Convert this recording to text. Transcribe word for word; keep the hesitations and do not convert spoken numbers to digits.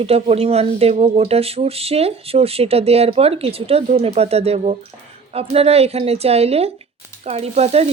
কিছুটা পরিমাণ দেব গোটা সর্ষে। সর্ষেটা দেওয়ার পর কিছুটা ধনে পাতা দেব। আপনারা এখানে চাইলে কারি পাতা।